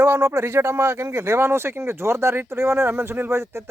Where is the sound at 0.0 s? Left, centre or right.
Right.